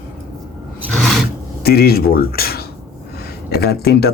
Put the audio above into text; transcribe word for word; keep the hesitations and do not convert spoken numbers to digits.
তিরিশ ভোল্ট। এখানে তিনটা।